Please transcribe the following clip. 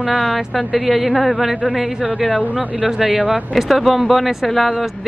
Una estantería llena de panetone y solo queda uno, y los de ahí abajo. Estos bombones helados